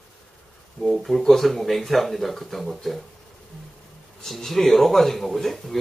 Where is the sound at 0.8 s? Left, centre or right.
Centre.